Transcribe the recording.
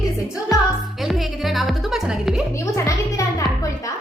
ಎಲ್ಲರೂ ಹೇಗಿದ್ದೀರಾ? ನಾವಂತೂ ತುಂಬಾ ಚೆನ್ನಾಗಿದ್ದೀವಿ. ನೀವು ಚೆನ್ನಾಗಿದ್ದೀರಾ ಅಂತ ಅನ್ಕೊಳ್ತಾ.